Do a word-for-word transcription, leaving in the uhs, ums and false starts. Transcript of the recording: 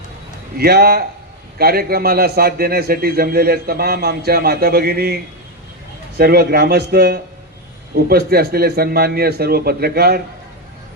या कार्यक्रमाला साथ देण्यासाठी जमलेल्या तमाम आमच्या माता भगिनी, सर्व ग्रामस्थ, उपस्थित असलेले सन्माननीय सर्व पत्रकार.